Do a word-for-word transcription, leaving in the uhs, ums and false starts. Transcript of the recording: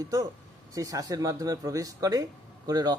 তো সেই শ্বাসের মাধ্যমে প্রবেশ করে করে রক্ত।